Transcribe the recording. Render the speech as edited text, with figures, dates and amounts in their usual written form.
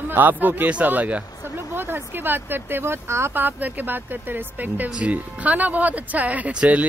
आपको कैसा लगा? सब लोग बहुत हंस के बात करते हैं, बहुत आप आप करके बात करते हैं, रिस्पेक्टिवली। खाना बहुत अच्छा है। चलिए।